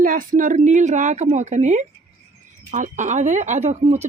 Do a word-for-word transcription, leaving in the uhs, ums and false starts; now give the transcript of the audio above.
వేస్తున్నారు నీళ్ళు రాకమోకని. అ- అదే అదొక ముచ్చట.